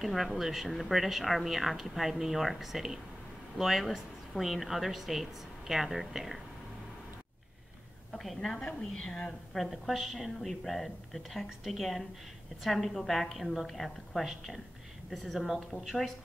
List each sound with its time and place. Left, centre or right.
0.0 s speech: centre
8.2 s speech: centre
8.6 s a woman's voice: centre
9.6 s speech: centre